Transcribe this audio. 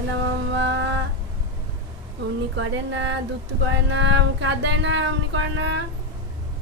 না মাম্মা, অমনি করে না, দুধ করে না, মুখে হাত দেয় না, অমনি করে না।